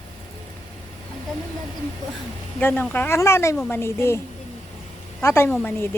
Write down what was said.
Ang ganun na din po. Ganon ka. Ang nanay mo Manide. Ganun din po. Tatay mo Manide.